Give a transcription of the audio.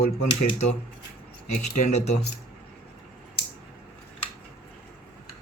गोल पण फिरतो, एक्सटेंड होतो.